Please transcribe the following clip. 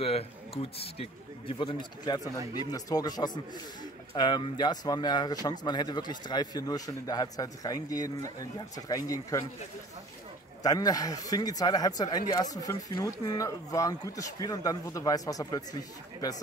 Gut, die wurde nicht geklärt, sondern neben das Tor geschossen. Ja, es waren mehrere Chancen. Man hätte wirklich 3-4-0 schon in der Halbzeit reingehen, in die Halbzeit reingehen können. Dann fing die zweite Halbzeit ein, die ersten 5 Minuten war ein gutes Spiel und dann wurde Weißwasser plötzlich besser.